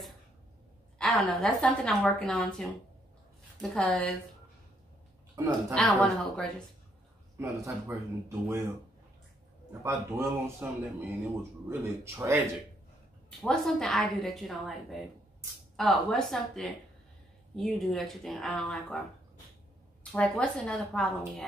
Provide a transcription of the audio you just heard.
I don't know. That's something I'm working on too. Because I'm not the type I don't want to hold grudges. I'm not the type of person to dwell. If I dwell on something, that means it was really tragic. What's something I do that you don't like, babe? Oh, what's something you do that you think I don't like? Or like, what's another problem we have?